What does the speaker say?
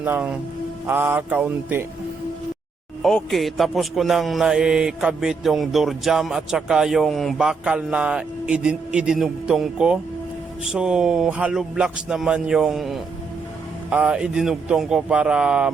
Ng kaunti. Okay, tapos ko nang naikabit yung door jamb at saka yung bakal na idinugtong ko. So, hollow blocks naman yung idinugtong ko para.